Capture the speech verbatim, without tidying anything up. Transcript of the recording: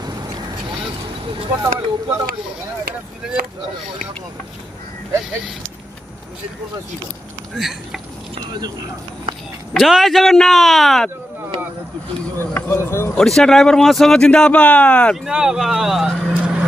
ଜୟ Jagannath. Odisha driver ମହାସଂଘ ଜିନ୍ଦାବାଦ।